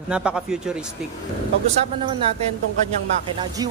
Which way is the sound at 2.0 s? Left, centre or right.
Centre.